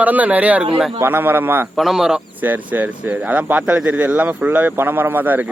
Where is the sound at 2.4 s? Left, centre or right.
Right.